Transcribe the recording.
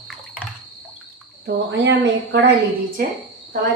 તો અહીંયા મેં કઢાઈ લીધી છે. તમારી.